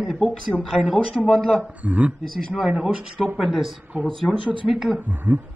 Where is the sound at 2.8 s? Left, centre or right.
Centre.